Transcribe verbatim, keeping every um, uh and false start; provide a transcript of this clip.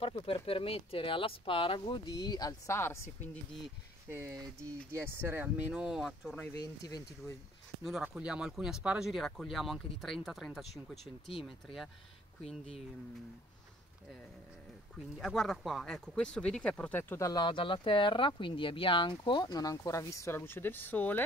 Proprio per permettere all'asparago di alzarsi, quindi di, eh, di, di essere almeno attorno ai venti ventidue. Noi lo raccogliamo, alcuni asparagi li raccogliamo anche di trenta trentacinque centimetri, eh. Quindi, eh, quindi, ah, guarda qua, ecco, questo vedi che è protetto dalla, dalla terra, quindi è bianco, non ha ancora visto la luce del sole.